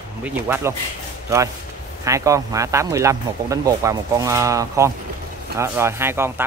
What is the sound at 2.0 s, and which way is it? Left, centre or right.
Speech, centre.